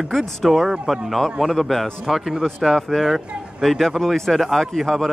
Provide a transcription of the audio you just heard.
A good store, but not one of the best. Talking to the staff there, they definitely said Akihabara